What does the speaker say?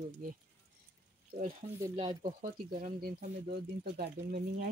हो गए। तो अल्हम्दुलिल्लाह आज बहुत ही गर्म दिन था। मैं 2 दिन तो गार्डन में नहीं आई।